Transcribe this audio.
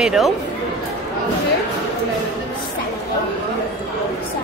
Middle.